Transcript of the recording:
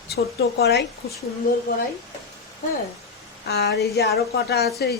ছোট্ট কড়াই, খুব সুন্দর কড়াই। হ্যাঁ, আর এই যে আরও কটা আছে, এই।